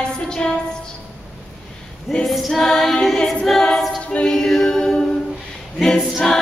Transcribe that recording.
Suggest this time is best for you. This time.